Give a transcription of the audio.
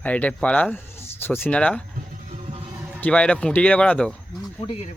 আর এটা পাড়া শশীনাড়া কি ভাই, এটা পুঁটি গেড়ে পাড়া তো?